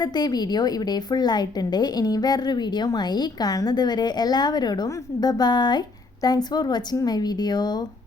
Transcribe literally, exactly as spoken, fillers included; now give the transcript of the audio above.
ഇന്നത്തെ വീഡിയോ ഇവിടെ ഫുള്ളായിട്ടുണ്ട്. ഇനി വേറൊരു വീഡിയോയുമായി കാണുന്നത് വരെ എല്ലാവരോടും bye. Thanks for watching my video.